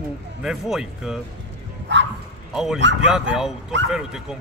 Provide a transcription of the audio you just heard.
Nevoi, că au olimpiade, au tot felul de